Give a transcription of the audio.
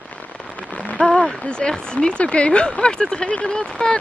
Ah, het is echt niet oké hoe hard het regent. What the fuck?